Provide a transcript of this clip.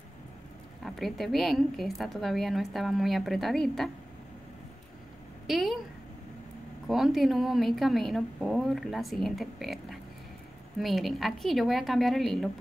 Apriete bien, que esta todavía no estaba muy apretadita. Y continúo mi camino por la siguiente perla. Miren, aquí yo voy a cambiar el hilo.